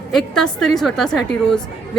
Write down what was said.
एक तास तरी स्वतःसाठी रोज.